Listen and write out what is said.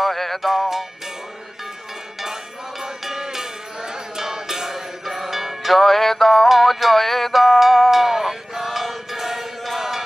দাও। জয় দাও, জয় দাও।